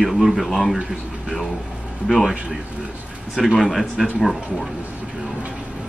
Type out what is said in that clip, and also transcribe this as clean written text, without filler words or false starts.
A little bit longer because of the bill. The bill actually is this. Instead of going, that's more of a horn. This is a bill.